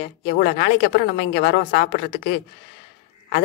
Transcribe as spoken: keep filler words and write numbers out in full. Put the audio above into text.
எவ்வளோ நாளைக்கு அப்புறம் நம்ம இங்கே வரோம் சாப்பிட்றதுக்கு.